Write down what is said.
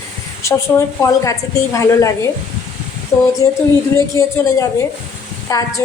সবসময় ফল গাছেতেই ভালো লাগে। তো যেহেতু ইঁদুরে খেয়ে চলে যাবে, তার জন্য।